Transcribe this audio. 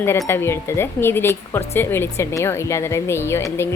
തവി എടുത്തത്. ഇനി ഇതിലേക്ക് കുറച്ച് വെളിച്ചെണ്ണയോ ഇല്ലാന്നുണ്ടെങ്കിൽ നെയ്യോ എന്തെങ്കിലും.